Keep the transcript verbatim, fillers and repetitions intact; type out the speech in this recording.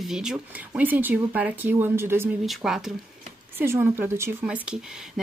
Vídeo, um incentivo para que o ano de dois mil e vinte e quatro seja um ano produtivo, mas que, né,